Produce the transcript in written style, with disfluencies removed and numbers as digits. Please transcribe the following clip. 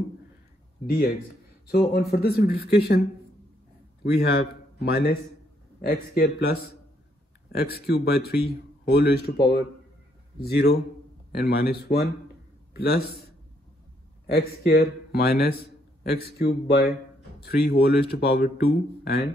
Dx. So on further simplification, we have minus x square plus x cube by 3 whole raised to power 0 and minus 1 plus x square minus x cube by 3 whole raised to power 2 and